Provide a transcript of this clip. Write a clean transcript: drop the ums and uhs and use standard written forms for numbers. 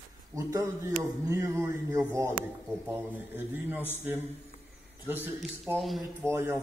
Utrdi jo v miru in jo vodi k popolni edinosti, da se izpolni tvoja.